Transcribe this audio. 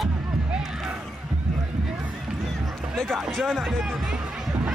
They got John out there.